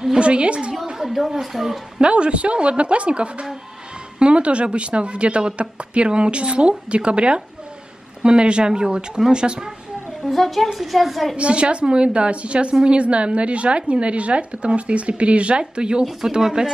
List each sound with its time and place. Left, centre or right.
0.2 s a woman's voice: right
1.0 s speech: centre
2.0 s a woman's voice: right
10.3 s speech: centre
11.3 s a woman's voice: right